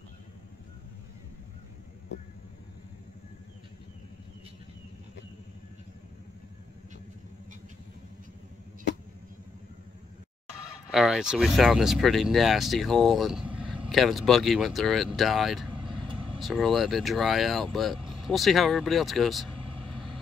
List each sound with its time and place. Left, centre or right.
10.9 s speech: centre
15.7 s vehicle: right
16.3 s speech: centre